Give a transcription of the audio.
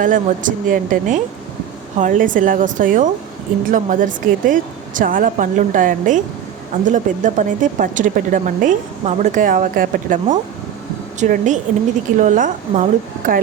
కాలం వచ్చింది అంటేనే హాలిడేస్ ఎలాగొస్తాయో ఇంట్లో మదర్స్కి అయితే చాలా పనులు ఉంటాయండి. అందులో పెద్ద పని అయితే పచ్చడి పెట్టడం అండి, మామిడికాయ ఆవకాయ పెట్టడము. చూడండి, 8 కిలోల మామిడికాయలు.